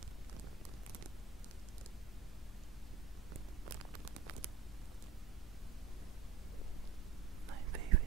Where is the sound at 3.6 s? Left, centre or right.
Right.